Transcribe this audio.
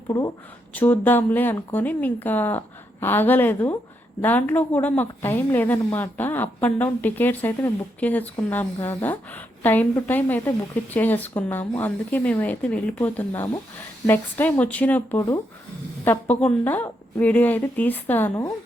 ఇప్పుడు చూద్దాంలే అనుకొని మేము ఇంకా ఆగలేదు. దాంట్లో కూడా మాకు టైం లేదనమాట. Up and down tickets అయితే మేము బుక్ చేసేసుకున్నాం కదా, time to time అయితే బుక్ చేసేసుకున్నాము. అందుకే మేమైతే వెళ్ళిపోతున్నాము. నెక్స్ట్ టైం వచ్చినప్పుడు తప్పకుండా వీడియో అయితే తీస్తాను.